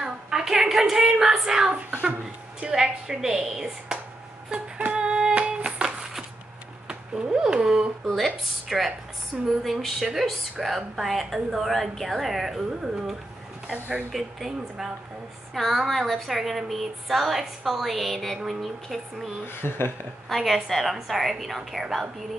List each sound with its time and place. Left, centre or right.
0.0 s a woman's voice: centre
1.9 s speech: right
2.7 s a woman's voice: centre
4.8 s a sound: centre
6.9 s speech: centre
8.0 s speech: centre
13.7 s speech: right
14.1 s speech: centre
19.4 s speech: left
20.2 s speech: centre